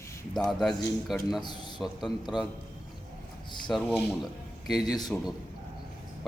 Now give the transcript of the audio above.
दादाजींकडनं स्वतंत्र सर्व मुलं KG सोडून.